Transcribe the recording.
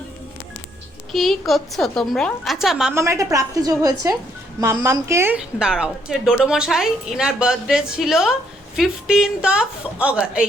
কি করছো তোমরা? আচ্ছা, মাম্মামের একটা প্রাপ্তিযোগ হয়েছে। মাম্মামকে দাঁড়াও, ডোডো মশাই, ইনার বার্থডে ছিল 15th of August.